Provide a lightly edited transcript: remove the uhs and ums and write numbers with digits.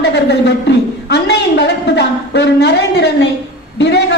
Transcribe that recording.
வெற்றி. அன்னையின் வளர்ப்பு தான் ஒரு நரேந்திரனை விவேக.